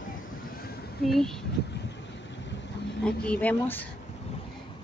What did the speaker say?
Y aquí vemos.